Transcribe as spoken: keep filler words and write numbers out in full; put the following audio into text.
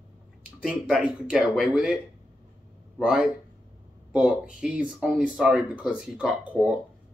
Think that he could get away with it, right? But he's only sorry because he got caught.